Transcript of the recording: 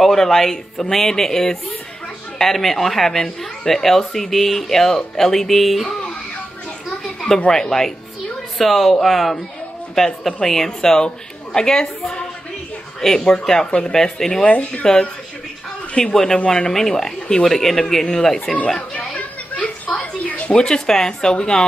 Older lights. Landon is adamant on having the LCD, LED, the bright lights. So that's the plan. So I guess it worked out for the best anyway, because he wouldn't have wanted them anyway. He would have ended up getting new lights anyway, which is fine. So we gonna